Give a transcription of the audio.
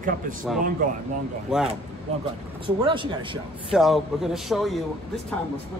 Cup is long gone, long gone. Wow. Long gone. So what else you got to show? So we're going to show you, this time we're